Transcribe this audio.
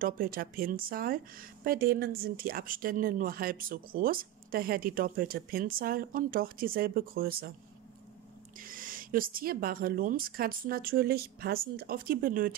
Doppelter Pinzahl, bei denen sind die Abstände nur halb so groß, daher die doppelte Pinzahl und doch dieselbe Größe. Justierbare Looms kannst du natürlich passend auf die benötigten